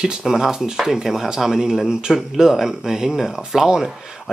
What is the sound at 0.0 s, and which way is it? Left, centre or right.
Speech, centre.